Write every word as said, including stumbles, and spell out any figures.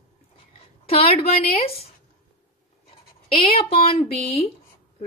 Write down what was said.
Third one is A upon B.